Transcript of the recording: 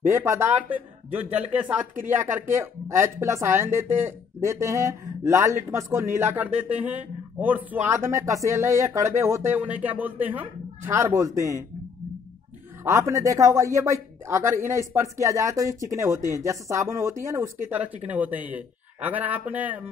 वे पदार्थ जो जल के साथ क्रिया करके H+ ion देते हैं, लाल लिटमस को नीला कर देते हैं और स्वाद में कसेले या कड़वे होते हैं, उन्हें क्या बोलते हैं हम? क्षार बोलते हैं। आपने देखा होगा ये भाई अगर इन्हें स्पर्श किया जाए तो ये चिकने होते हैं, जैसे साबुन होती है ना उसकी तरह चिकने होते हैं ये। अगर आपने